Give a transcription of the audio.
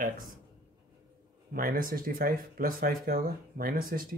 X, -65 plus 5 क्या होगा -60।